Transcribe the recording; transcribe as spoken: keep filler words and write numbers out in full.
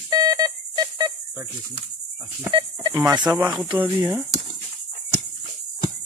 Está aquí, sí. Aquí. Más abajo todavía.